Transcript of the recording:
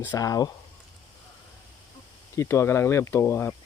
สาว ที่ตัวกำลังเริ่มโตครับ